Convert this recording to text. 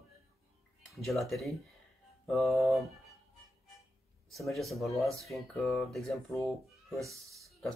gelaterii, să mergeți să vă luați, fiindcă, de exemplu, ca